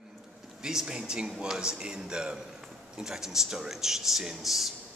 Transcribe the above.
This painting was in fact in storage since